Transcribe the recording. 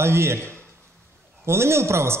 Он имел право.